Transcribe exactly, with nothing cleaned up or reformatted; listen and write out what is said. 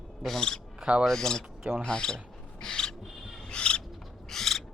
দেখুন খাবারের জন্য কেমন হাসে।